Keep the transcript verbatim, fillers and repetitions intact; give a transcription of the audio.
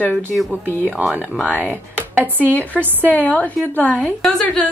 Soju will be on my Etsy for sale if you'd like. Those are just